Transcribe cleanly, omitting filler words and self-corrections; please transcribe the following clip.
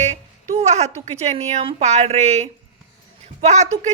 तू वाहतुकीचे नियम पाळ रे. वाहतुकी.